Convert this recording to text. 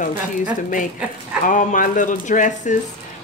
She used to make all my little dresses.